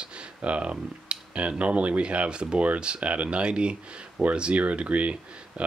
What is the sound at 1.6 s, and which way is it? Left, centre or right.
Speech, right.